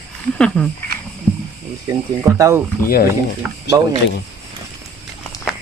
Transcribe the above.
Habis kencing. Kok tahu? Iya, ini baunya. Kencing.